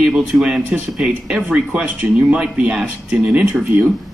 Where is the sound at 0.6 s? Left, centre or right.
Right.